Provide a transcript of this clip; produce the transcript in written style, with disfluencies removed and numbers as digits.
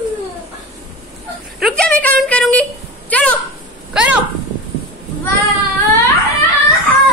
रुक जा, मैं काउंट करूंगी। चलो करो।